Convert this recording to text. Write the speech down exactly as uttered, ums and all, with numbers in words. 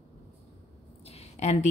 And the